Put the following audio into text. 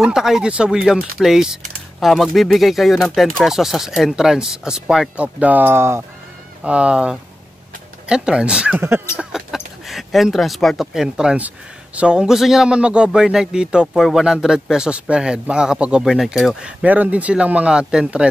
Punta kayo dito sa Williams Place, magbibigay kayo ng 10 pesos as entrance, as part of the entrance. Entrance, part of entrance. So kung gusto niyo naman mag-overnight dito for 100 pesos per head, makakapag-overnight kayo. Meron din silang mga tent.